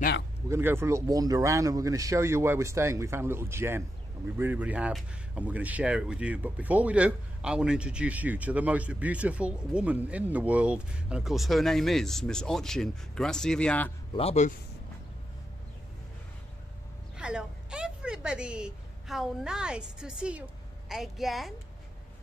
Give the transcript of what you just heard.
Now, we're going to go for a little wander around and we're going to show you where we're staying. We found a little gem, and we really, really have, and we're going to share it with you. But before we do, I want to introduce you to the most beautiful woman in the world. And of course, her name is Miss Ochin Gracivia Labouf. Hello, everybody. How nice to see you again.